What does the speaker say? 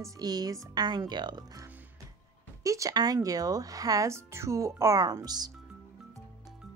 Is angle. Each angle has two arms.